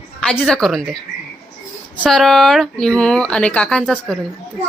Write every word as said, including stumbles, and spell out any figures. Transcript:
आजीचा करून दे सरळ निहू आणि काकांचाच करून दे.